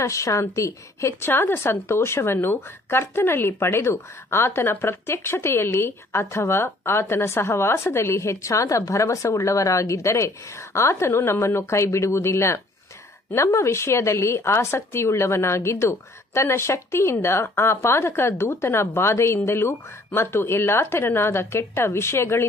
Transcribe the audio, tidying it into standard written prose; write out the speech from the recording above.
ಶಾಂತಿ, ಹೆಚ್ಚಾದ ಸಂತೋಷವನ್ನು ಕರ್ತನಲ್ಲಿ ಪಡೆದು ಆತನ ಪ್ರತ್ಯಕ್ಷತೆಯಲ್ಲಿ ಅಥವಾ ಆತನ ಸಹವಾಸದಲ್ಲಿ ಹೆಚ್ಚಾದ ಭರವಸೆಯುಳ್ಳವರಾಗಿದ್ದರೆ ಆತನು ನಮ್ಮನ್ನು ಕೈಬಿಡುವುದಿಲ್ಲ. ನಮ್ಮ ವಿಷಯದಲ್ಲಿ ಆಸಕ್ತಿಯುಳ್ಳವನಾಗಿದ್ದು ತನ್ನ ಶಕ್ತಿಯಿಂದ ಆ ಪಾದಕ ದೂತನ ಬಾಧೆಯಿಂದಲೂ ಮತ್ತು ಎಲ್ಲಾ ತೆರನಾದ ಕೆಟ್ಟ ವಿಷಯಗಳಿಂದ.